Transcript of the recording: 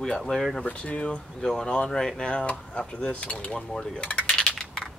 We got layer number 2 going on right now. After this, only one more to go.